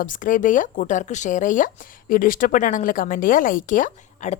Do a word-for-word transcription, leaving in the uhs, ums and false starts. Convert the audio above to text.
Subscribe ചെയ്യുക, കൂട്ടുകാർക്ക് share ചെയ്യുക. വീഡിയോ ഇഷ്ടപ്പെടുകയാണെങ്കിൽ കമൻറ്റ് ചെയ്യുക, ലൈക്ക് ചെയ്യുക. അടുത്ത.